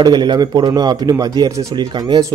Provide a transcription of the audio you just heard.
எல்லாமே போடணும் அப்படின்னு மத்திய அரசு சொல்லியிருக்காங்க.